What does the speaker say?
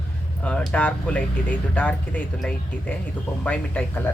Dark light ಇದೆ, ಇದು dark ಇದೆ, ಇದು ಲೈಟ್ ಇದೆ. ಇದು ಬೊಂಬಾಯಿ ಮಿಠಾಯಿ ಕಲರ್.